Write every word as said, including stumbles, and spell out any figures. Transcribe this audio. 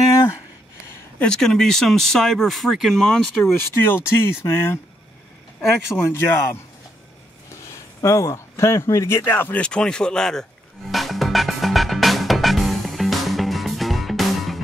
There, it's gonna be some cyber freaking monster with steel teeth, man. Excellent job. Oh well, time for me to get down for this twenty foot ladder.